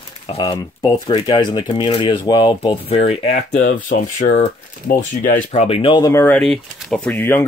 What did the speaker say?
Both great guys in the community as well, both very active, so I'm sure most of you guys probably know them already. But for you younger